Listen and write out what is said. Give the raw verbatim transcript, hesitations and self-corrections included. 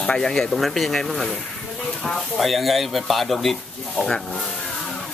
ป่ายางใหญ่ตรงนั้นเป็นยังไงบ้างอะลุง ไปยังไงเป็นป่าดงดิบ ฮะ